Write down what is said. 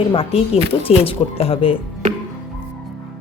মাটি কিন্তু চেঞ্জ করতে হবে।